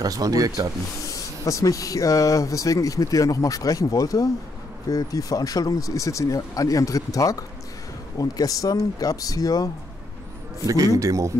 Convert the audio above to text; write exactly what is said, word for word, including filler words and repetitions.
Das waren die Eckdaten. Was mich, äh, weswegen ich mit dir nochmal sprechen wollte, die Veranstaltung ist jetzt in ihr, an ihrem dritten Tag und gestern gab es hier eine Gegendemo.